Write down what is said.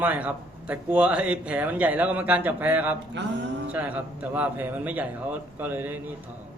ไม่ครับ แต่กลัวไอ้แผลมันใหญ่แล้วกรรมการจับแพ้ครับ ใช่ครับ แต่ว่าแผลมันไม่ใหญ่เขาก็เลยได้นี่ต่อ